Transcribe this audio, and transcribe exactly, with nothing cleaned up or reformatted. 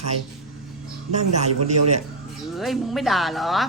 ใคร นั่งด่าอยู่คนเดียวเนี่ย เฮ้ย มึงไม่ด่าเหรอ